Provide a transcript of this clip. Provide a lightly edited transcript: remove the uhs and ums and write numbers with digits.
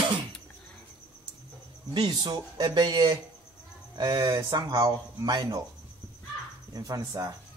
B so ɛbɛyɛ somehow minor, yɛmfa no saa.